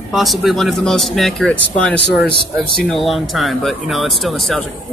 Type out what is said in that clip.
Possibly one of the most inaccurate Spinosaurs I've seen in a long time, but, you know, it's still nostalgic.